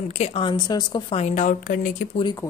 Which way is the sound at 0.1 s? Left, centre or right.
Left.